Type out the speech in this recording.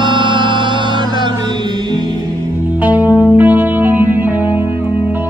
Nabi.